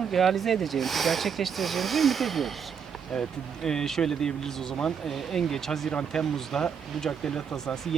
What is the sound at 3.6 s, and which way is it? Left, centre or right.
Speech, centre.